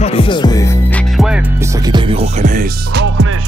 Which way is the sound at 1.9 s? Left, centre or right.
Centre.